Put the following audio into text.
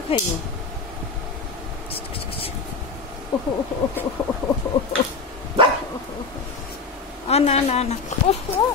ଖାଇବ? ନା ନା ନା।